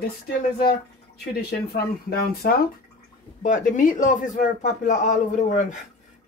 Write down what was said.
This still is a tradition from down south, but the meatloaf is very popular all over the world.